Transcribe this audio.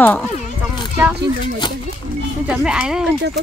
Tôi chọn mẹ ai đấy.